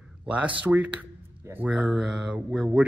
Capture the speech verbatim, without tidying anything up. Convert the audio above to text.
Last week, Yes. Where uh, where Woody.